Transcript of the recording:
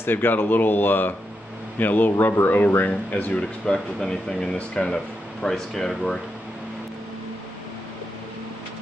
They've got a little, you know, a little rubber O-ring, as you would expect with anything in this kind of price category.